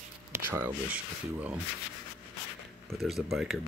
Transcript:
Childish, if you will. But there's the biker.